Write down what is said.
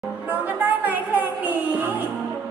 ร้องกันได้ไหมเพลงนี้